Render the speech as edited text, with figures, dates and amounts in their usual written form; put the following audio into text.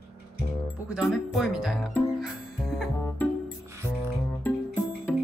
僕ダメっぽいみたいな。